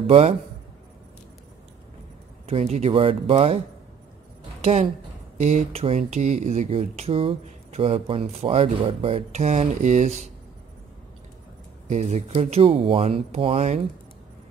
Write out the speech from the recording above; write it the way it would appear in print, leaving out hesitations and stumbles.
By 20 divided by 10. A20 is equal to 12.5 divided by 10 is equal to 1.